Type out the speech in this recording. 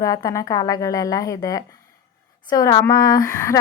ಪುರಾತನ ಕಾಲಗಳೆಲ್ಲ ಇದೆ. ಸೊ ರಾಮ.